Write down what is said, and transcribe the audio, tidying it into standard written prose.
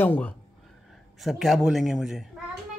जाऊंगा, सब क्या बोलेंगे मुझे।